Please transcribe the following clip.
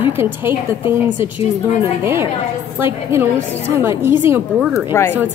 You can take the things that you learn in there, like, you know, we're talking about easing a border in. Right. So it's